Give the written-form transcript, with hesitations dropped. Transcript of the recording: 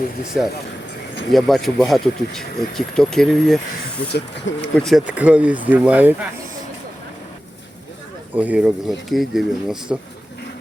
60. Я бачу, багато тут тіктокерів є. Початкові знімають. Огірок гладкий 90.